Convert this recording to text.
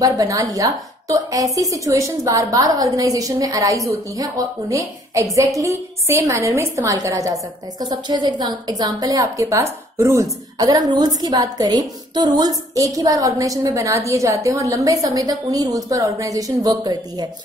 बार बना लिया तो ऐसी सिचुएशंस बार बार ऑर्गेनाइजेशन में अराइज होती हैं और उन्हें exactly same manner में इस्तेमाल करा जा सकता है। इसका सबसे अच्छा एग्जाम्पल है आपके पास रूल्स। अगर हम रूल्स की बात करें तो रूल्स एक ही बार ऑर्गेनाइजेशन में बना दिए जाते हैं और लंबे समय तक उन्हीं रूल्स पर ऑर्गेनाइजेशन वर्क करती है।